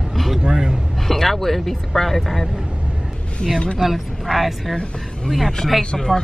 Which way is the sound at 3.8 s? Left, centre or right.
Centre.